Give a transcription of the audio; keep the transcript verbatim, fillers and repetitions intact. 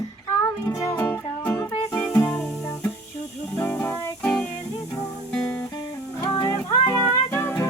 আমি চাইতাম, পেতে চাইতাম শুধু তোমার টেলিফোন। ঘর ভরা।